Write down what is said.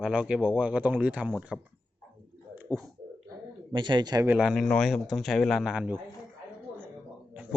เราแกบอกว่าก็ต้องรื้อทำหมดครับ ไม่ใช่ใช้เวลาน้อยๆครับต้องใช้เวลานานอยู่